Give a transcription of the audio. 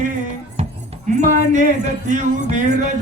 माने ती उभी.